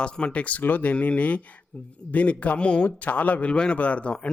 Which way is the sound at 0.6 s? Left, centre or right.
Left.